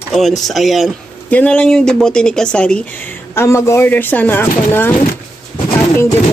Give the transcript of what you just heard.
Ons. Ayan. Yan na lang yung debote ni Kasari. Mag-order sana ako ng aking debote.